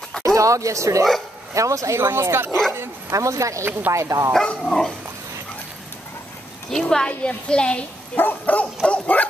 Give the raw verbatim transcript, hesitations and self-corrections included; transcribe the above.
A dog yesterday. I almost ate my You almost hand. got eaten? I almost got eaten by a dog. You want your plate?